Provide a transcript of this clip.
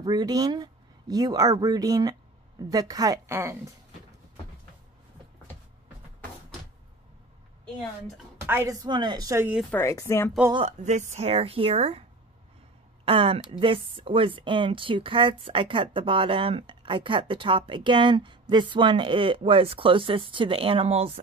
Rooting, you are rooting the cut end. And I just want to show you, for example, this hair here. This was in two cuts. I cut the bottom, I cut the top again. This one, it was closest to the animal's